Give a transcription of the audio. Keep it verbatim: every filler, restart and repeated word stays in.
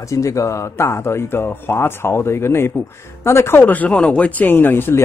进这个大的一个滑槽的一个内部。那在扣的时候呢，我会建议呢，你是两。